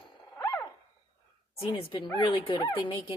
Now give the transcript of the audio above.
Xena's been really good. If they make